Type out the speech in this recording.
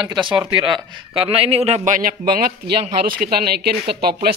Kita sortir, karena ini udah banyak banget yang harus kita naikin ke toples.